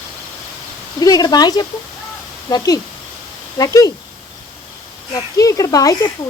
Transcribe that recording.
ఇదిగో ఇక్కడ బాయ్ చెప్పు. Lucky, lucky, lucky, ఇక్కడ బాయ్ చెప్పు.